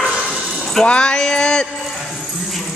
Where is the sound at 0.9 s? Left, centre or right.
Centre.